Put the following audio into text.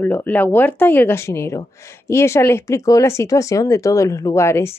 La huerta y el gallinero, y ella le explicó la situación de todos los lugares.